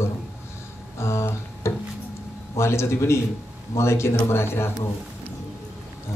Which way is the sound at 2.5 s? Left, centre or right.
Left.